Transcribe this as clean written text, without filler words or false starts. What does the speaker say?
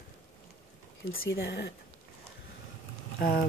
You can see that.